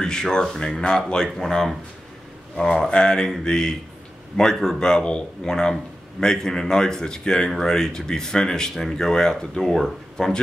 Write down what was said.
Resharpening, not like when I'm adding the microbevel when I'm making a knife that's getting ready to be finished and go out the door. If I'm